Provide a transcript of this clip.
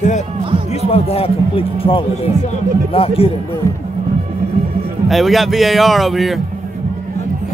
You're supposed to have complete control of this, not get it, dude. Hey, we got VAR over here.